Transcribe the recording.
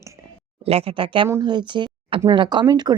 লেখাটা কেমন হয়েছে আপনারা কমেন্ট করে।